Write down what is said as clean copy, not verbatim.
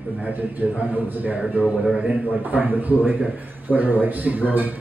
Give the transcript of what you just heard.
Imaginative. I know it was a garage or whatever. I didn't like find the cloaca, whatever, like Seadrome.